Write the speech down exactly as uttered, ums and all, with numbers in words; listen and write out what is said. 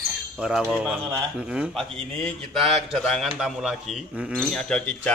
Ora apa-apa. Mas Soleh, Mm-mm. pagi ini kita kedatangan tamu lagi. Mm-mm. Ini ada Kijang.